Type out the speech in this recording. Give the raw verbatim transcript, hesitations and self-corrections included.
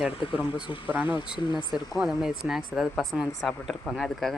இடத்துக்கு ரொம்ப சூப்பரான ஒரு சில்னஸ் இருக்கும். அதே மாதிரி ஸ்நாக்ஸ் ஏதாவது பசங்க வந்து சாப்பிட்டுட்டு இருப்பாங்க. அதுக்காக.